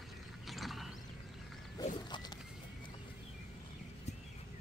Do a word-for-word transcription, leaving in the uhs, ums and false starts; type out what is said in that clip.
(no speech)